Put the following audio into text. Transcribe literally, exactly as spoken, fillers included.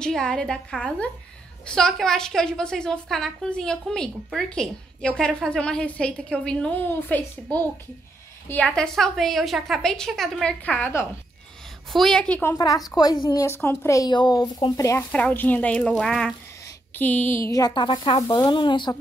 Diária da casa. Só que eu acho que hoje vocês vão ficar na cozinha comigo. Por quê? Eu quero fazer uma receita que eu vi no Facebook e até salvei. Eu já acabei de chegar do mercado, ó. Fui aqui comprar as coisinhas, comprei ovo, comprei a fraldinha da Eloá, que já tava acabando, né? Só